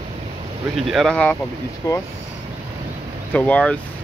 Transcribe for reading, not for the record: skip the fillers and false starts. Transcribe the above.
Which is the other half of the East Coast towards